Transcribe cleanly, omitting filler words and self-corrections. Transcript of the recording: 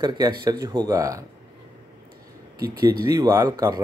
करके आश्चर्य होगा कि केजरीवाल का।